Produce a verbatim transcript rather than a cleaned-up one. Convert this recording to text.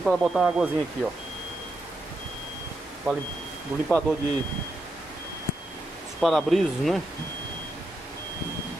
Para botar uma águazinha aqui, ó. Para o limpador de os para-brisas, né?